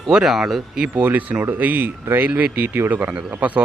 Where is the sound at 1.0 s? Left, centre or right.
Right.